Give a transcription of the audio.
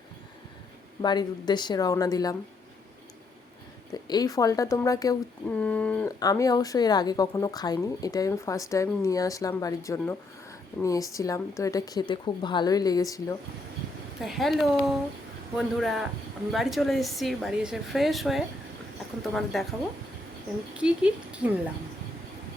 বাড়ির উদ্দেশ্যে রওনা দিলাম। তো এই ফলটা তোমরা কেউ, আমি অবশ্য এর আগে কখনো খাইনি, এটাই আমি ফার্স্ট টাইম নিয়ে আসলাম, বাড়ির জন্য নিয়ে এসেছিলাম। তো এটা খেতে খুব ভালোই লেগেছিলো। তো হ্যালো বন্ধুরা, আমি বাড়ি চলে এসেছি। বাড়ি এসে ফ্রেশ হয়ে এখন তোমাদের দেখাবো আমি কী কী কিনলাম।